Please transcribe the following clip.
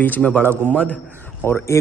बीच में बड़ा गुम्बद और एक।